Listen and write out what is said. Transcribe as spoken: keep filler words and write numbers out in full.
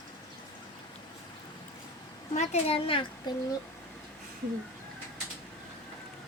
มาแต่ละหนักเป็นนี้.